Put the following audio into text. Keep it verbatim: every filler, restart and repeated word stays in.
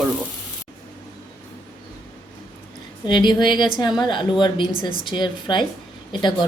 করব। রেডি হয়ে গেছে আমার আলু আর বিনসের স্টিয়ার ফ্রাই। এটা গরম।